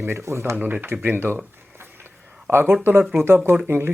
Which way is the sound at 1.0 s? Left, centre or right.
Right.